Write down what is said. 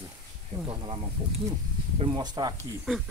Retorna lá mais um pouquinho, para mostrar aqui.